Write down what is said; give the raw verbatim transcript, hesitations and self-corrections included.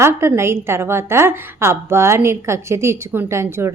డాక్టర్ని అయిన తర్వాత అబ్బా నేను కక్ష తీర్చుకుంటాను చూడు.